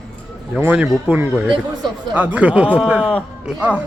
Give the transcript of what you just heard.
영원히 못 보는 거예요. 네, 볼 수 없어요. 아, 눈. 아. 아.